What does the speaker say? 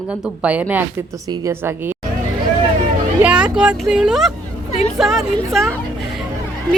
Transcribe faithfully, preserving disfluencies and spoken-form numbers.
ನನಗಂತೂ ಭಯನೇ ಆಗ್ತಿತ್ತು ಸೀರಿಯಸ್ ಆಗಿ. ಯಾಕೆ ಹೋದ್ಲು ಇವಳು? ನಿಲ್ಸ, ನಿಲ್ಸ.